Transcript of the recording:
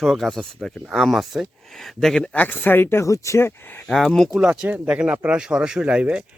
গাছ আছে, দেখেন আম আছে, দেখেন এক সাইডে হচ্ছে মুকুল আছে, দেখেন আপনারা সরাসরি লাইভে।